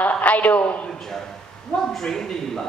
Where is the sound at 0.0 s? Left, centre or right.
Left.